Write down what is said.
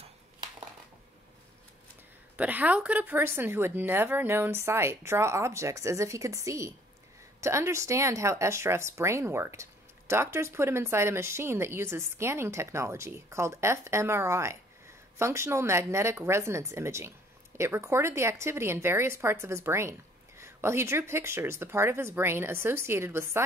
But how could a person who had never known sight draw objects as if he could see? To understand how Eshref's brain worked, doctors put him inside a machine that uses scanning technology called fMRI, functional magnetic resonance imaging. It recorded the activity in various parts of his brain. While he drew pictures, the part of his brain associated with sight